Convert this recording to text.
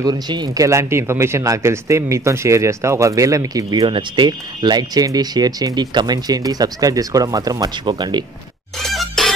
గురించి ఇంకెలాంటి ఇన్ఫర్మేషన్ నాకు తెలిస్తే మీతో షేర్ చేస్తా. ఒకవేళ మీకు ఈ వీడియో నచ్చితే లైక్ చేయండి, షేర్ చేయండి, కమెంట్ చేయండి, సబ్స్క్రైబ్ చేసుకోవడం మాత్రం మర్చిపోకండి.